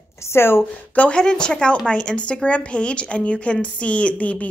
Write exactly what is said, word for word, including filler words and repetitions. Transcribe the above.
So go ahead and check out my Instagram page and you can see the